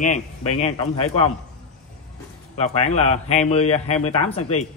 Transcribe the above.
Bề ngang tổng thể của ông là khoảng là 28 cm.